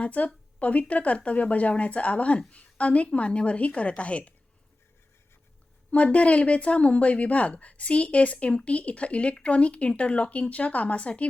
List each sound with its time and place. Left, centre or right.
0.0 s speech: left
5.9 s speech: left